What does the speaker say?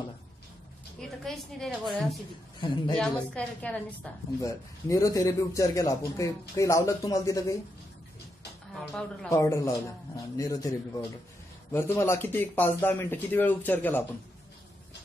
इथं काहीच नाही दिल्या गोळ्या औषधी. नाही दिल्या. व्यायामच केला नुसता. बर, न्यूरोथेरपी उपचार केला आपण. काही काही लावलं का तुम्हाला तिथं काही? हा, पावडर लावला. पावडर लावलं. हा, न्यूरोथेरपी पावडर. बरं, तुम्हाला किती 5-10 मिनिटं किती वेळ उपचार केला आपण?